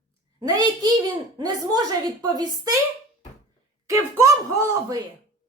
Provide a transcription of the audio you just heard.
на які він не зможе відповісти кивком голови.